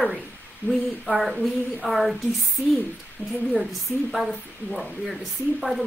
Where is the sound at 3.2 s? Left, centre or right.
Right.